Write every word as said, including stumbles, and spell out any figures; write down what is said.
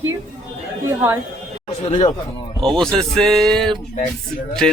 কি কি হয়। অবশেষে ট্রেন।